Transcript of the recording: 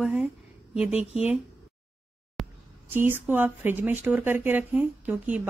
है। ये देखिए, चीज़ को आप फ्रिज में स्टोर करके रखें क्योंकि।